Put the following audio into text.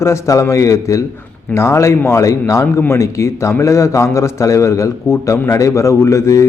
காங்கிரஸ் தலைமையகத்தில் நாளை மாலை 4 மணிக்கு தமிழக காங்கிரஸ் தலைவர்கள் கூட்டம் நடைபெற உள்ளது.